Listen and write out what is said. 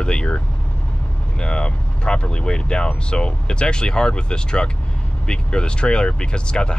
That you're properly weighted down. So it's actually hard with this truck or this trailer because it's got the